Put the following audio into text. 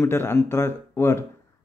Metre अंतरावर.